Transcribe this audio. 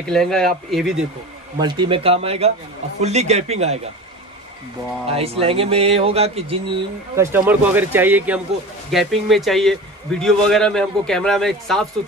एक लहंगा आप ये भी देखो, मल्टी में काम आएगा और फुल्ली गैपिंग आएगा। इस लहंगे में ये होगा कि जिन कस्टमर को अगर चाहिए कि हमको गैपिंग में चाहिए, वीडियो वगैरह में हमको कैमरा में साफ।